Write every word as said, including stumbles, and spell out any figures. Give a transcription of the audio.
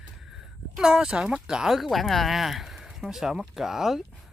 Nó sợ mắc cỡ các bạn à, nó sợ mắc cỡ.